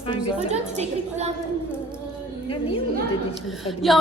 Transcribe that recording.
Hocam çiçekli güzel. Ya niye öyle dedin şimdi Fadime? Ya.